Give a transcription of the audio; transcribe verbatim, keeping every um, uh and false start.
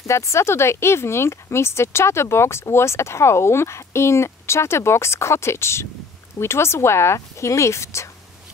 That Saturday evening, Mister Chatterbox was at home in Chatterbox Cottage, which was where he lived.